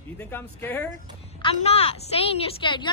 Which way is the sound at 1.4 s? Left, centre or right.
Centre.